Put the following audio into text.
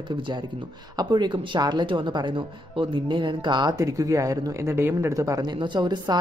ഒക്കെ വിചാരിക്കുന്നു. അപ്പോഴേക്കും ഷാർലറ്റ് വന്ന് പറയുന്നു, ഓ നിന്നെ ഞാൻ കാത്തിരിക്കുകയായിരുന്നു എന്ന് ഡേമന്റെ അടുത്ത് പറഞ്ഞ്, എന്ന് വെച്ചാൽ ഒരു